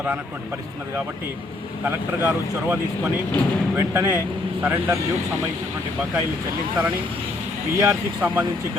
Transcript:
రానటువంటి పరిస్థితి ఉన్నది. కాబట్టి కలెక్టర్ గారు చొరవ తీసుకొని వెంటనే సరెండర్ లీవ్కి సంబంధించినటువంటి బకాయిలు చెల్లించాలని, పీఆర్సీకి సంబంధించి.